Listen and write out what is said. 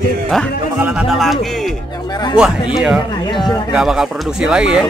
Hah? Nggak bakalan ada lagi. Wah iya, nggak bakal produksi lagi ya.